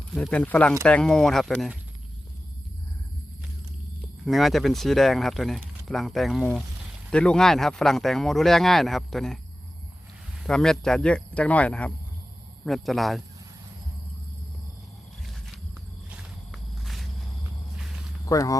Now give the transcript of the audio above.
นี่เป็นฝรั่งแตงโมครับตัวนี้ เนื้อจะเป็นสีแดงนะครับตัวนี้ฝรั่งแตงโมติดลูกง่ายนะครับฝรั่งแตงโมดูแลง่ายนะครับ ตัวนี้ ตัวเม็ดจะเยอะจักหน่อยนะครับ เม็ดจะหลาย กล้วยหอม